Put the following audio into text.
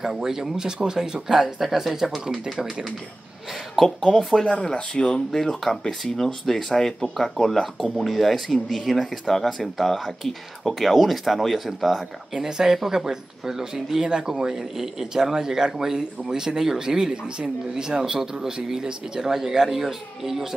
Cahuella, muchas cosas hizo esta casa hecha por el Comité Cafetero, mire. ¿Cómo fue la relación de los campesinos de esa época con las comunidades indígenas que estaban asentadas aquí o que aún están hoy asentadas acá? En esa época, pues los indígenas como echaron a llegar, como dicen ellos, los civiles, nos dicen a nosotros los civiles, echaron a llegar ellos.